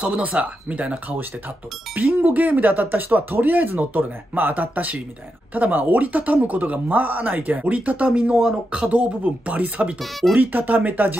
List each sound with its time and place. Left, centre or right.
0.0 s speech: right